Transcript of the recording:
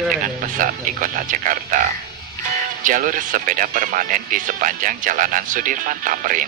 Dengan pesat di kota Jakarta. Jalur sepeda permanen di sepanjang jalanan Sudirman Thamrin.